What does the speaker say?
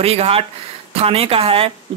दोहरीघाट थाने का है।